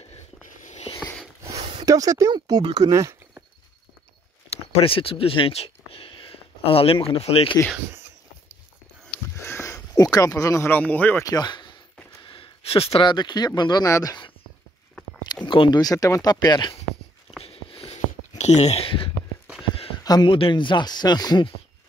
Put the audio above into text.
Então você tem um público, né? Por esse tipo de gente. Olha lá, lembra quando eu falei que o campo, a zona rural morreu aqui, ó. Essa estrada aqui abandonada conduz até uma tapera. Que a modernização.